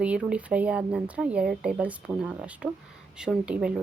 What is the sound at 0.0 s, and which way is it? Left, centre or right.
A woman's voice, centre.